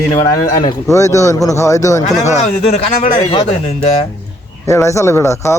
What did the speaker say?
ওই দেখুন কোনো খাওয়া, এই দেখুন কোনো খাওয়া। কানা বেড়া খাওয়া। এড়াই চালে বেড়া খাওয়া।